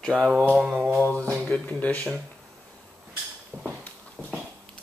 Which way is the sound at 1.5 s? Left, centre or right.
Centre.